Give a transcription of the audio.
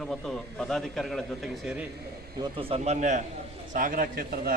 ಮತ್ತು ಪದಾಧಿಕಾರಿಗಳ ಜೊತೆಗೆ ಸೇರಿ ಇವತ್ತು ಸನ್ಮಾನ್ಯ ಸಾಗರ ಕ್ಷೇತ್ರದ.